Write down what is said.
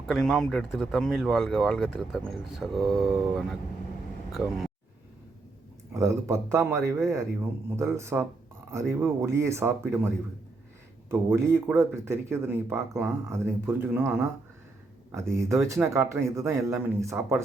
மக்களின் மாமட்ட திரு தமிழ் வாழ்க வாழ்க திரு தமிழ் சகோ வணக்கம். அதாவது 10ஆம் அறிவே அறிவும், முதல் அறிவு ஒளியை சாப்பிடும் அறிவு. இப்போ ஒளியை கூட இப்படி தெரிக்கிறதை நீங்கள் பார்க்கலாம், அதை நீங்கள் புரிஞ்சுக்கணும். ஆனால் அது இதை வச்சு நான் காட்டுறேன், இதுதான் எல்லாமே. நீங்கள் சாப்பாடு.